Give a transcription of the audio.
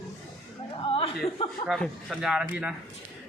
โอเคครับสัญญานะพี่นะ